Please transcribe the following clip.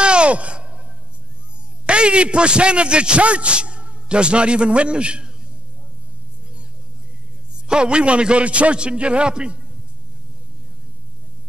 Now, 80% of the church does not even witness. Oh, we want to go to church and get happy.